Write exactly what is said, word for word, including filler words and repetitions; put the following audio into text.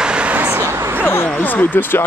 Yeah, I used to be a disc jockey.